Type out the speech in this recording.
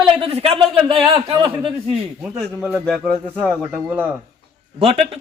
লাগতে দিছি, কাম লাগলাম যাই, হ্যাঁ, কাম আসতে দিছি। শুনতে তুমি বলে বিয়া করাইতেছ গোটা বলা। ঘটক।